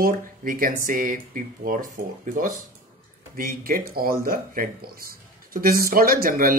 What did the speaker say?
We can say P power 4 because we get all the red balls. So this is called a general.